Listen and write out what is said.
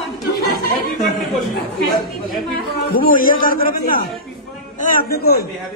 বুবু ইয়ে দাঁড় করাবেন না? এই আপনি কই?